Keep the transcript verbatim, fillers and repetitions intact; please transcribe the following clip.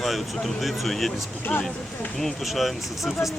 Цю традицію, єдність поколінь. Тому ми пишаємося цим фестивалем.